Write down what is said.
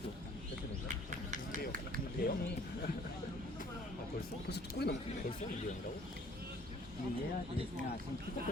몇 대 몇이야? 2대 0. 2대 0? 아, 벌써? 벌써 골이 넘었네. 벌써 2대 0이라고? 해야지. 그냥 지금.